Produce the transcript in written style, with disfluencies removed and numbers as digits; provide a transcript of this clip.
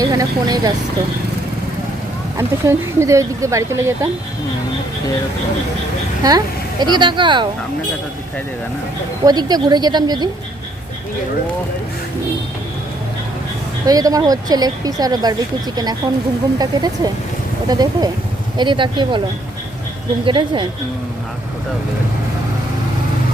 এখানে ফোনেই ব্যস্ত। আমি তো যদি ওই দিক দিয়ে বাড়ি চলে যেতাম। সেরকম। হ্যাঁ, এদিকে তাকাও। सामने का तो दिखाई देगा ना। ওদিক দিয়ে ঘুরে যেতাম যদি। ও। ওই যে তোমার হচ্ছে লেগ পিস আর বারবিকিউ চিকেন। এখন ঘুম ঘুমটা কেটেছে ওটা দেখে? এদিকে তাকিয়ে বলো, ঘুম কেটেছে? আর কোটা हो गया।